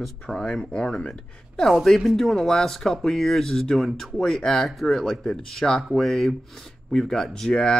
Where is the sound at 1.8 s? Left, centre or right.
Centre.